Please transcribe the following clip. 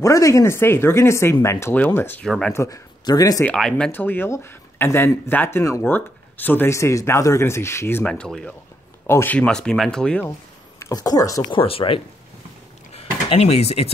What are they going to say? They're going to say mental illness. You're mental. They're going to say I'm mentally ill. And then that didn't work. So they say, now they're going to say she's mentally ill. Oh, she must be mentally ill. Of course, right? Anyways, it's